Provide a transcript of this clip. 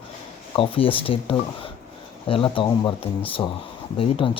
Coffee estate ಅದೆಲ್ಲ ತೊಗೊಂಬರ್ತೀನಿ. So ದಯವಿಟ್ಟು ಒಂದು.